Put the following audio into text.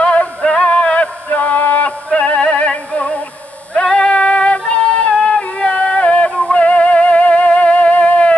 That star-spangled banner yet wave?